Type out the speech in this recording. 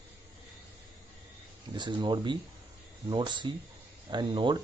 This is node B, node C and node